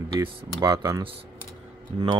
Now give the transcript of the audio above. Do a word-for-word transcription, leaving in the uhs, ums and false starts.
These buttons. No.